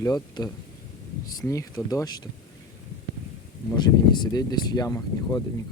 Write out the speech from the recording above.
Льод, то сніг, то дощ, то може, він і сидить десь в ямах, не ходить.